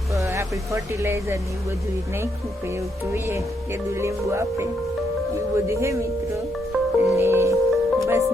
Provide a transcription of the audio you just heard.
આપણી ફર્ટિલાઇઝર ને એવું બધું નાખ્યું કે એવું જોઈએ કેદું લીંબુ આપે, એવું બધું હે મિત્રો. અને બસ.